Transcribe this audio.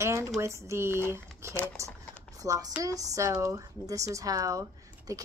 And with the kit flosses. So this is how the